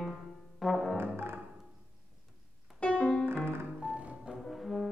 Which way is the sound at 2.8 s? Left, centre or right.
Left.